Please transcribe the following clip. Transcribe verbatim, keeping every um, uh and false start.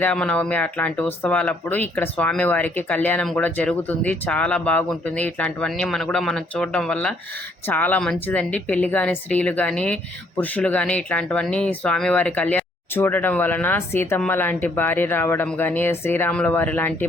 శ్రీరామనవమి అట్లాంటి ఉత్సవాలప్పుడు ఇక్కడ స్వామివారికి కళ్యాణం కూడా జరుగుతుంది. చాలా బాగుంటుంది. ఇట్లాంటివన్నీ మనం కూడా మనం చూడడం వల్ల చాలా మంచిదండి. పెళ్లి కాని స్త్రీలు కానీ పురుషులు కానీ ఇట్లాంటివన్నీ స్వామివారి కళ్యాణం చూడడం వలన సీతమ్మ లాంటి భార్య రావడం కానీ, శ్రీరాముల వారి లాంటి.